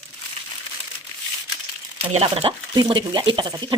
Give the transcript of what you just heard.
आणि याला आपण आता फ्रीजमध्ये ठेवूया 1 तासासाठी.